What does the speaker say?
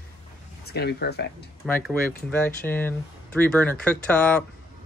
It's gonna be perfect. Microwave convection, 3-burner cooktop.